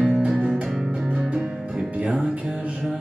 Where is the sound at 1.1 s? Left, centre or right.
Right.